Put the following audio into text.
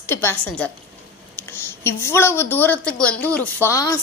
Passenger. இவ்வளவு தூரத்துக்கு வந்து ஒரு ஃபாஸ்ட்.